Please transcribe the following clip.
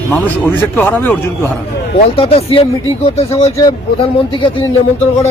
মানুষ অভিষেককে হারাবে, অর্জুনকে হারাবে। পলতাতে সিএম মিটিং করতে এসে বলছে প্রধানমন্ত্রীকে তিনি নিমন্ত্রণ করে।